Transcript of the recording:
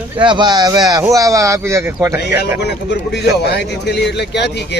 એ ભાઈ, હવે હું આવા આપી દે કે ખોટા? આ લોકોને ખબર પડી જો વાંયથી થેલી એટલે ક્યાંથી કે.